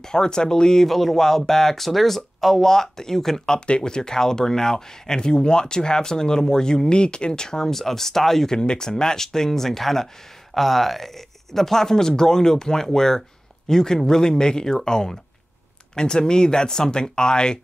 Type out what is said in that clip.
parts, I believe, a little while back. So there's a lot that you can update with your Caliburn now. And if you want to have something a little more unique in terms of style, you can mix and match things and kind of, the platform is growing to a point where you can really make it your own. And to me, that's something I